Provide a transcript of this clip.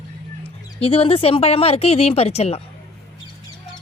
இது வந்து செம்பழமாக இருக்குது, இதையும் பறிச்சிடலாம்.